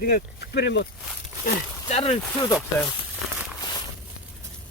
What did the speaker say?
그러니까 특별히 뭐 자를 필요도 없어요.